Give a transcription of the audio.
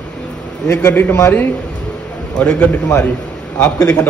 एक गड्डी तुम्हारी और एक गड्डी तुम्हारी। आपके लिखा।